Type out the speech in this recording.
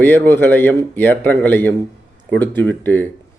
உயர்வுகளையும் ஏற்றங்களையும் கொடுத்துவிட்டு.